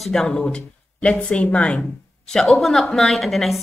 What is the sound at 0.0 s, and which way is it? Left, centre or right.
Speech, centre.